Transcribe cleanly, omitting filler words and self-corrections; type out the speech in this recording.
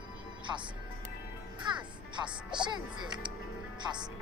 Pass. Pass. Pass. 顺子。 Pass.